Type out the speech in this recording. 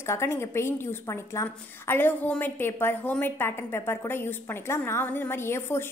நீங்கள் paint use பண்ணிக்கலாம், அல்லது homemade paper, homemade pattern paper கூட யூஸ் பண்ணிக்கலாம். நான் வந்து இந்த மாதிரி A4.